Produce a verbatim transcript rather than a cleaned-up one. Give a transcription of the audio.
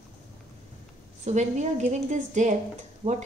So when we are giving this depth, what